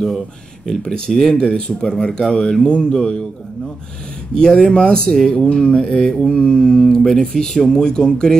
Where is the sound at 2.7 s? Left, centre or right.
Centre.